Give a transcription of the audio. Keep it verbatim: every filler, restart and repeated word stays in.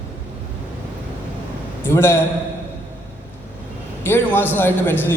ഇവിടെ ഏഴ് മാസമായിട്ട് പെൻഷൻ.